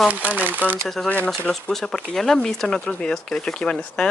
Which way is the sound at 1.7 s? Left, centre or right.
Centre.